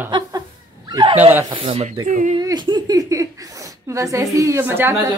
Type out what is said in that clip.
इतना बड़ा सपना मत देखो। बस ऐसे ही ये मजाक।